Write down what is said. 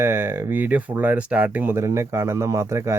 Video ഫുള്ളായിട്ട് starting മുതൽ തന്നെ കാണുന്ന മാത്രമേ.